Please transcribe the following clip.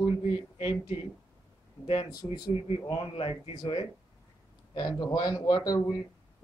Will be empty, then switch will be on like this way, and when water will